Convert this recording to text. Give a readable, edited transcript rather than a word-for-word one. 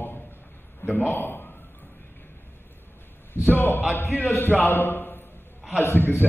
The mob. So Achilles Stroud has sickle cell.